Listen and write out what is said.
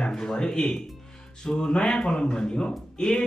हाम्रो भयो ए। सो नयाँ कलम बन्यो ए।